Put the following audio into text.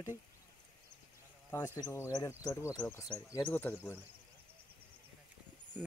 5 feet ఎడల్పుతోటి పోతుంది, ఒక్కసారి ఎదుగుతుంది భూమి.